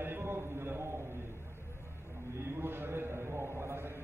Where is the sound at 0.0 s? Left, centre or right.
Right.